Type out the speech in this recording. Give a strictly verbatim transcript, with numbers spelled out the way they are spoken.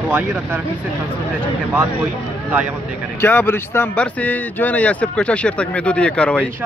तो higher authority से consultation के बाद कोई लाया तय करेंगे। क्या बलूचिस्तान भर से जो है ना या सिर्फ क्वेटा शहर तक महदूद ये कार्रवाई?